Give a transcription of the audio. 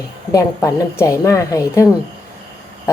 แบ่งปันน้ำใจมาให้เทิง